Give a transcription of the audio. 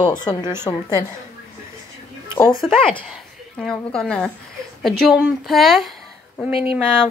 Shorts under or something. Or for bed. You know, we've got a jumper with Minnie Mouse.